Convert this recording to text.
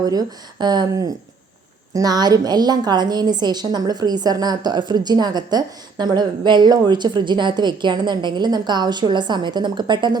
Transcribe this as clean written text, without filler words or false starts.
ഒരു നാരും എല്ലാം കളഞ്ഞതിന് ശേഷം നമ്മൾ ഫ്രിഡ്ജിനകത്ത് നമ്മൾ വെള്ളം ഒഴിച്ച് ഫ്രിഡ്ജിനകത്ത് വെക്കുകയാണെന്നുണ്ടെങ്കിൽ നമുക്ക് ആവശ്യമുള്ള സമയത്ത് നമുക്ക് പെട്ടെന്ന്.